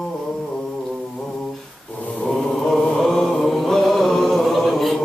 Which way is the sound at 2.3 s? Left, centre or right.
Centre.